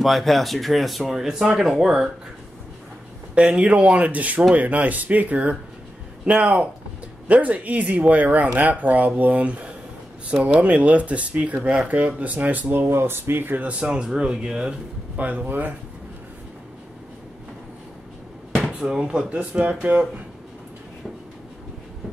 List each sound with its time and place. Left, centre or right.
0.0 s speech: centre
3.3 s speech: right
12.7 s speech: right
13.7 s speech: centre
15.1 s speech: right
18.9 s speech: centre